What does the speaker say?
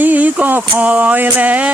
ก็คอยแล